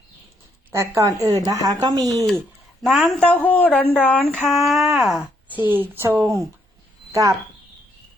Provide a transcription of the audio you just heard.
แต่ก่อนอื่นนะคะก็มีน้ำเต้าหู้ร้อนๆค่ะ ฉีกชง กับ